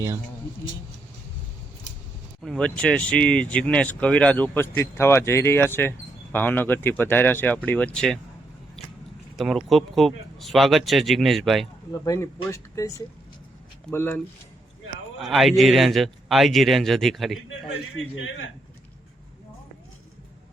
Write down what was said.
આપણી વચ્ચે શ્રી જિજ્ઞેશ કવિરાજ ઉપસ્થિત થવા જઈ રહ્યા છે. ભાવનગરથી પધાર્યા છે આપણી વચ્ચે. તમારું ખૂબ ખૂબ સ્વાગત છે, જિજ્ઞેશભાઈ. ઓલા ભાઈની પોસ્ટ કઈ છે બલાની? IG range અધિકારી. IG.